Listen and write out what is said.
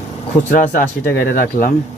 খুচরা আছে 80 টাকা, এটা রাখলাম।